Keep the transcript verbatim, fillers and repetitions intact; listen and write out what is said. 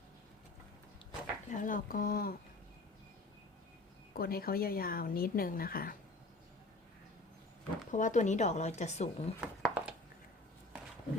แล้วเราก็ กดให้เขายาวๆนิดนึงนะคะ เพราะว่าตัวนี้ดอกเราจะสูง